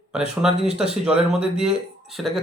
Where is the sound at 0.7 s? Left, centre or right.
Centre.